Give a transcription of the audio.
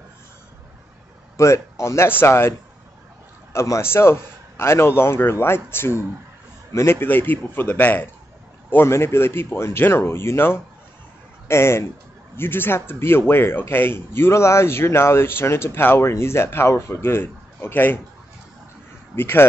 But on that side of myself, I no longer like to manipulate people for the bad or manipulate people in general, you know? And you just have to be aware, okay? Utilize your knowledge, turn it to power, and use that power for good, okay? Because